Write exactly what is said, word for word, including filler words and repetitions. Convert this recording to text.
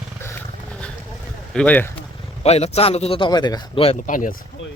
हे भैया, पहिला चालत होता तेव्हा माहिती आहे का, डोळ्यातनं पाणी आज.